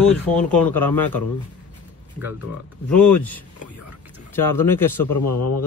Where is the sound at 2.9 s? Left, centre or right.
Centre.